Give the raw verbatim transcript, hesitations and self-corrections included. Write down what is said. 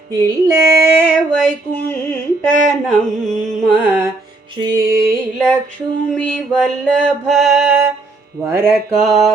ಇಲ್ಲೇ ವೈಕುಂಠ ನಮ್ಮ ಶ್ರೀಲಕ್ಷ್ಮಿ ವಲ್ಲಭ ವರಕಾ.